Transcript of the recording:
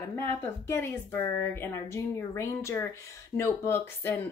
A map of Gettysburg and our Junior Ranger notebooks and